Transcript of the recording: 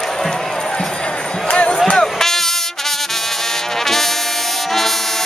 Hey, let's go.